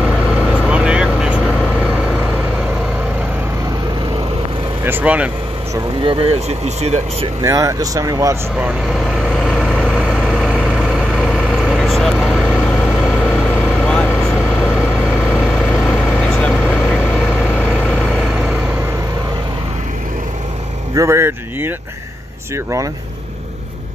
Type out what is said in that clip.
It's running the air conditioner. It's running. So we're gonna go over here. You see that shit now? Just how many watts it's burning. 2700 watts. 2750. Go over here to the unit. See it running.